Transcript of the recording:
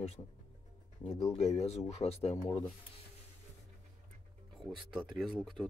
Конечно, не долговязая ушастая морда. Хвост отрезал кто-то.